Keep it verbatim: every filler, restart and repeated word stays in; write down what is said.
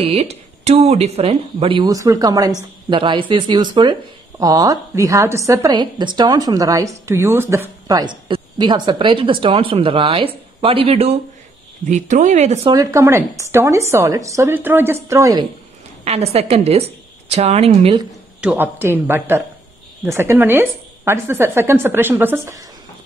Two different but useful components. The rice is useful, or we have to separate the stones from the rice to use the rice. We have separated the stones from the rice. What do we do? We throw away the solid component. Stone is solid, so we'll throw just throw away. And the second is churning milk to obtain butter. The second one is, what is the second separation process?